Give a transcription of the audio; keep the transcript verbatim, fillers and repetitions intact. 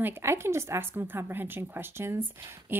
Like, I can just ask them comprehension questions.